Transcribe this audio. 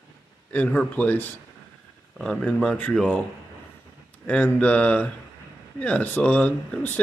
in her place in Montreal. And yeah, so I'm going to stay.